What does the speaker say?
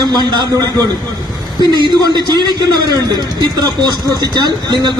മണ്ടാന്ന് വിളിക്കോളൂ. പിന്നെ ഇതുകൊണ്ട് ജീവിക്കുന്നവരുണ്ട്. ഇത്ര പോസ്റ്റർ ഒട്ടിച്ചാൽ നിങ്ങൾക്ക്.